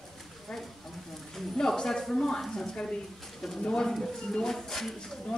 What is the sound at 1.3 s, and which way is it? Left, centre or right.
Speech, centre.